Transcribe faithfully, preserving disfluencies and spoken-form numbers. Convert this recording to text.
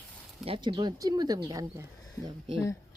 야채 뭐 찌 묻으면 게 안 돼. 이제 네.